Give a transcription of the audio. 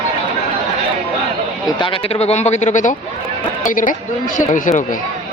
टाका किती रुपये? पंप किती रुपये तो? किती रुपये? 200 रुपये.